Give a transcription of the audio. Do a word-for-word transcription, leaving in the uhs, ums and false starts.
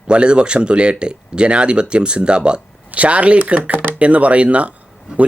വലതുപക്ഷം തുലയട്ടെ, ജനാധിപത്യം സിന്ദാബാദ്. Charlie Kirk എന്ന് പറയുന്ന ഒരു